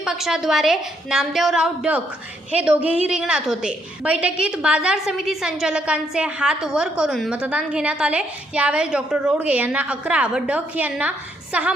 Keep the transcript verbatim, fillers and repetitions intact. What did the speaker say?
पक्षाद्वारे नामदेवराव डख हे दोघेही रिंगणात होते. बैठकीत बाजार समिती संचालकांचे हात वर करून मतदान घेण्यात आले. यावेळी डॉक्टर रोडगे यांना अकरा व डख यांना सहा.